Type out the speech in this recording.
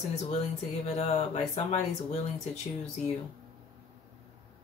Is willing to give it up. Like somebody's willing to choose you.